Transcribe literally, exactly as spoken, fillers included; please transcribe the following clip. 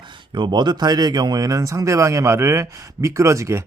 요 머드 타일의 경우에는 상대방의 말을 미끄러지게.